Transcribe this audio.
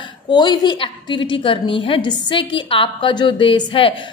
कोई भी एक्टिविटी करनी है जिससे कि आपका जो देश है।